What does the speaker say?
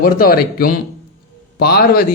பொறுத்த வரைக்கும் பார்வதி.